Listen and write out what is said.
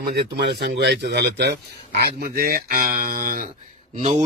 म्हणजे तुम्हाला सांगायचं झालं तर आज म्हणजे 9.